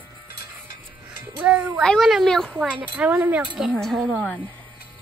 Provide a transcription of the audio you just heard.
Whoa, I want to milk one. I want to milk it. All right, hold on.